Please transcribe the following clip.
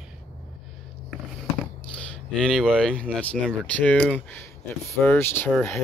Anyway, that's number two. At first, her